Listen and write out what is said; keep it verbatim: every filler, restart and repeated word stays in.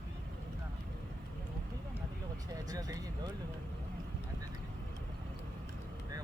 오케이만 받으려고 쳐야지. 괜히 넣으려고. 안 돼.